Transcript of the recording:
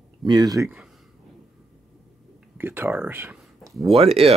Music, guitars. What if?